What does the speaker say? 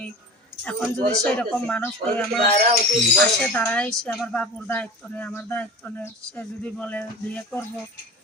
এখন যদি সেরকম মানুষ হয়ে আমার পাশে দাঁড়ায়, সে আমার বাবুর দায়িত্ব নেয়, আমার দায়িত্ব নেয়, সে যদি বলে বিয়ে করব।